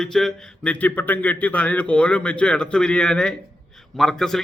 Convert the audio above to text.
നെറ്റിപ്പട്ടം കെട്ടി തലയിൽ കോലം വെച്ച് ഇടത്ത് വിരിയാനെ മർക്കസിൽ.